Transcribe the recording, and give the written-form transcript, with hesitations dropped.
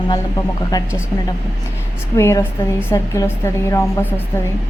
బంగాళదుంప ముక్క కట్ చేసుకునేటప్పుడు స్క్వేర్ వస్తుంది, సర్కిల్ వస్తుంది, రాంబస్ వస్తుంది.